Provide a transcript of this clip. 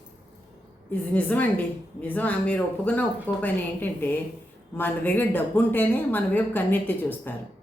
ఇది నిజమండి, నిజం. మీరు ఒప్పుకున్నా ఒప్పుకోకపోయినా ఏంటంటే మన దగ్గర డబ్బు ఉంటేనే మన వైపు కన్నెత్తి చూస్తారు.